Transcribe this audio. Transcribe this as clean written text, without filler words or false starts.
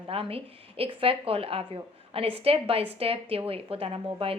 નામે એક fake call આવ્યો અને step by step તેઓએ પોતાના મોબાઈલ.